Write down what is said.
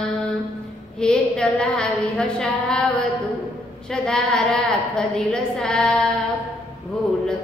હેત લાવી હસાવતું સદા રાખ દિલ સાફ, ભૂલ.